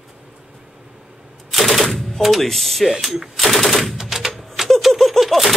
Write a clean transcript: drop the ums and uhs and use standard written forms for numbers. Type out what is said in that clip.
Holy shit.